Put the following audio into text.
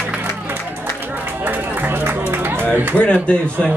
All right, we're gonna have Dave sing.